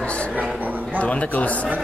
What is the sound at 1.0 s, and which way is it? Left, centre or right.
Speech, left.